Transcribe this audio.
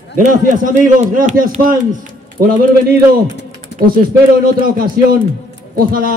Gracias, amigos, gracias, fans, por haber venido. Os espero en otra ocasión. Ojalá.